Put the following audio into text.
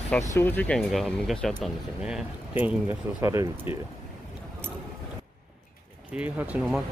殺傷事件が昔あったんですよね。店員が刺されるっていう。K8のマッ